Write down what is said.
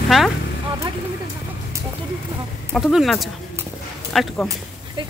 হ্যাঁ, আধা কিলোমিটার না, অত দূর না। অত দূর না, আচ্ছা একটু কম।